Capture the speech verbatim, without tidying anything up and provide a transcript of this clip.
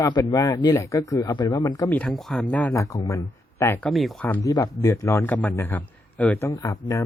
เอาเป็นว่านี่แหละก็คือเอาเป็นว่ามันก็มีทั้งความน่ารักของมัน แต่ก็มีความที่แบบเดือดร้อนกับมันนะครับ เออต้องอาบน้ำ